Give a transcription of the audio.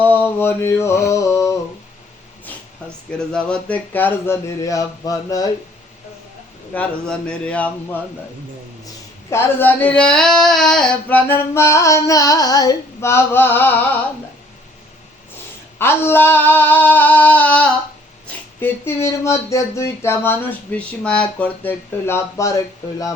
বনিও, আজকের যাবাতে কার জানি রে আব্বা নাই, কার জানি রে আম্মা নাই, কার জানি রে প্রাণের মা নাই, বাবা নাই। আল্লাহ, পৃথিবীর মধ্যে দুইটা মানুষ বেশি মায়া করতে, একটু আব্বার একটু।